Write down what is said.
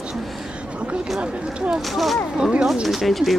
I've got to get up at 12 o'clock. Oh, they're going to be